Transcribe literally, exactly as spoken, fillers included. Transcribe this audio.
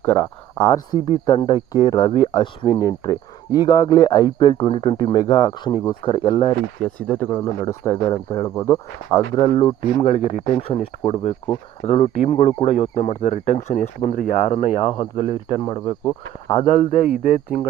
R C B ತಂಡಕ್ಕೆ Ravi Ashwin entry. ಈಗಾಗಲೇ I P L twenty twenty mega ಆಕ್ಷನಿಗೋಸ್ಕರ ಎಲ್ಲ ರೀತಿಯ ಸಿದ್ಧತೆಗಳನ್ನು ನಡೆಸ್ತಾ ಇದ್ದಾರೆ ಅಂತ ಹೇಳ್ಬೋದು. ಅದರಲ್ಲೂ ಟೀಮ್ಗಳಿಗೆ ರಿಟೆನ್ಷನ್ ಎಷ್ಟು ಕೊಡಬೇಕು, ಅದರಲ್ಲೂ ಟೀಮ್ಗಳು ಕೂಡ ಯೋಚನೆ ಮಾಡ್ತಾರೆ ರಿಟೆನ್ಷನ್ ಎಷ್ಟು ಬಂದರೆ ಯಾರನ್ನು ಯಾವ ಹಂತದಲ್ಲಿ ರಿಟರ್ನ್ ಮಾಡಬೇಕು. ಅದಲ್ಲದೆ ಇದೇ ತಿಂಗಳ.